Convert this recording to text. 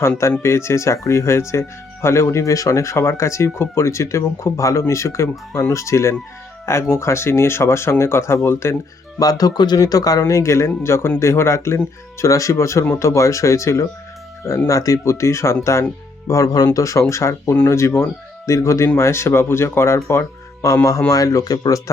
সন্তান পেয়েছে, চাকরি হয়েছে, ফলে উনি বেশ অনেক সবার কাছেই খুব পরিচিত এবং খুব ভালো মিশুকে মানুষ ছিলেন। এক মুখ হাসি নিয়ে সবার সঙ্গে কথা বলতেন। বার্ধক্যজনিত কারণেই গেলেন। যখন দেহ রাখলেন 84 বছর মতো বয়স হয়েছিল। নাতি পুতি সন্তান, ভরভরন্ত সংসার, পূর্ণ জীবন। দীর্ঘদিন মায়ের সেবা পূজা করার পর মা মহামায়ের লোকে প্রস্থান।